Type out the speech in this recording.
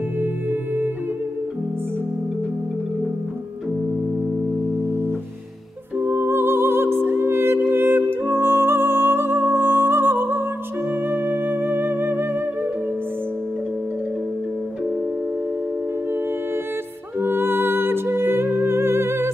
Vox enim dulcis et facies.